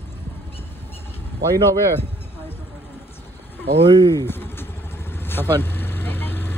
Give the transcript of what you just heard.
Why you not wear? Oi. Have fun.